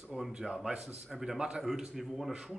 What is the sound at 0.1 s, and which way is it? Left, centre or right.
Speech, centre.